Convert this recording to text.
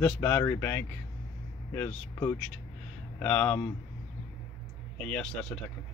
This battery bank is pooched. And yes, that's a technical